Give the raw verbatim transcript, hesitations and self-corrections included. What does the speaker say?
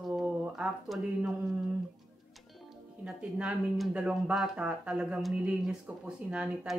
So, actually, nung hinatid namin yung dalawang bata, talagang nilinis ko po, sinanitize.